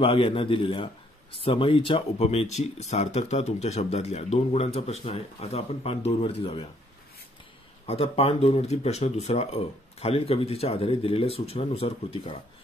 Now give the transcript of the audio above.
वाघ यांना दिलेल्या समईच्या उपमेची सार्थकता तुमच्या शब्दात लिहा. 2 गुणांचा प्रश्न आहे. आता आपण पान 2 वरती जाऊया. आता पान 2 वरती प्रश्न दुसरा अ, खालील कवितेच्या आधारे दिलेल्या सूचनानुसार कृती करा.